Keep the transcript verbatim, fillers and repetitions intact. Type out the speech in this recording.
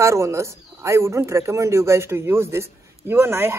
Car owners, I wouldn't recommend you guys to use this. Even I.